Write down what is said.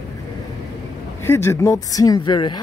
He did not seem very